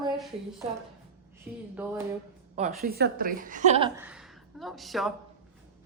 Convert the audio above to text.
66 доларів. О, 63. Ну, все.